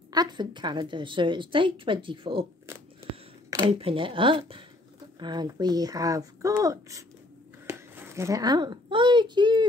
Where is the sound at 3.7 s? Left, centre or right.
Right.